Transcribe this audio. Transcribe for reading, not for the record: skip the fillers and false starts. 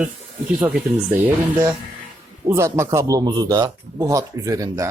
İki soketimiz de yerinde. Uzatma kablomuzu da bu hat üzerinden.